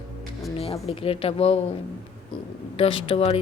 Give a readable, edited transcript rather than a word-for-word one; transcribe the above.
અને આપણી ક્રેટા બહુ ડસ્ટવાળી.